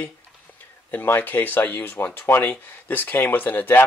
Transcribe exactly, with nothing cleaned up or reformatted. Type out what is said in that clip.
In my case, I use one twenty. This came with an adapter.